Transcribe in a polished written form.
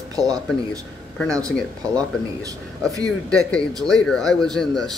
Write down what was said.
Peloponnese, pronouncing it Peloponnese. A few decades later, I was in the